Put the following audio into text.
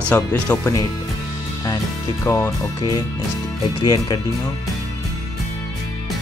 WhatsApp, just open it and click on OK. Next, agree and continue.